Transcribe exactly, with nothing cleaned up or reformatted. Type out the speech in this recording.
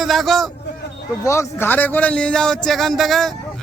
দেখো তো বক্স ঘাড়ে করে নিয়ে যাওয়া হচ্ছে এখান থেকে।